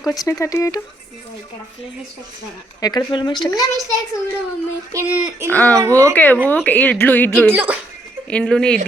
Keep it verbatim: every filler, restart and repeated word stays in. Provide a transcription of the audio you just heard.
వచ్చినాయి thirty eight? ఇక్కడ full mistakes. ఎక్కడ ఫుల్ మిస్టేక్? చిన్న మిస్టేక్స్ కూడా mummy. Okay okay ఇడ్లు ఇడ్లు ఇండ్లుని.